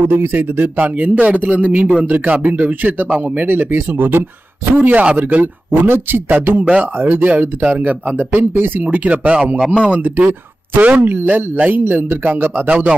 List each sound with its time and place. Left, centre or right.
0.1 s speech: right
3.3 s speech: right
6.6 s speech: right
9.1 s speech: right
12.6 s speech: right